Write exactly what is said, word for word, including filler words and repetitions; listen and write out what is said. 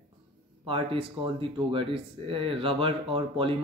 Part is called the toe guard. It's a rubber or polymer.